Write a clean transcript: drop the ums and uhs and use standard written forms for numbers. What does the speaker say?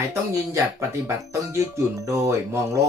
ต้องยืนหยัดปฏิบัติต้องยืดหยุ่นโดยมองโล